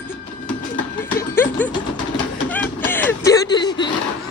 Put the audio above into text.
Dude, did you?